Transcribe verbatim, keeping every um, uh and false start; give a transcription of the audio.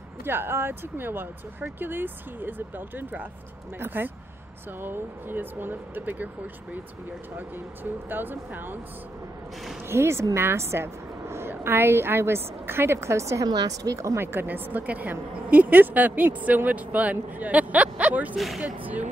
Yeah, uh, it took me a while. So Hercules, he is a Belgian draft mix. Okay. So he is one of the bigger horse breeds. We are talking two thousand pounds. He's massive. Yeah. I, I was kind of close to him last week. Oh my goodness, look at him. He is having so much fun. Yeah, horses get zoomed.